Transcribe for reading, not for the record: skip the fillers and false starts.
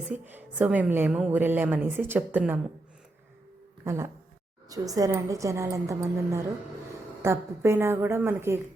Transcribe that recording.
So మేము లేము, ఊరెళ్ళామనేసి చెప్తున్నాము. అలా చూసారా అండి జనాలు ఎంతమంది ఉన్నారు. తప్పిపోయినా కూడా మనకి.